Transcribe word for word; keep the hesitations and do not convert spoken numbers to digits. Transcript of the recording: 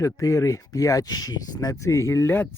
чотири, п'ять, шість. На цій гілляці.